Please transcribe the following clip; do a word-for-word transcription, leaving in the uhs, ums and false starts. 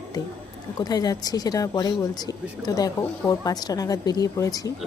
কোথায় যাচ্ছি সেটা পরে বলছি। তো দেখো, ভোর পাঁচটা নাগাদ বেরিয়ে পড়েছি।